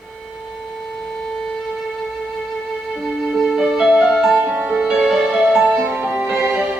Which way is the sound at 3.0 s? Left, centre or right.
Centre.